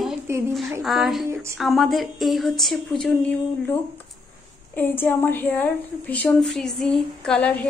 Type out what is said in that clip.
দিদি ভাই। আর আমাদের এই হচ্ছে পুজোর নিউ লুক। এই যে আমার হেয়ার ভীষণ ফ্রিজি কালার।